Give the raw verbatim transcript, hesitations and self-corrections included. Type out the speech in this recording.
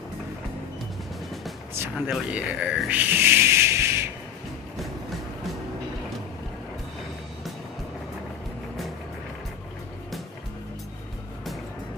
Chandelier.